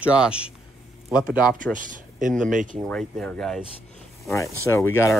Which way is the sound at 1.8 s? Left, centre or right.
Right.